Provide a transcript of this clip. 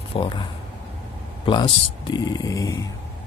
4 Plus di.